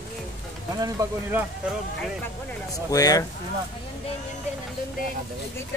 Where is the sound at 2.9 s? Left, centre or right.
Centre.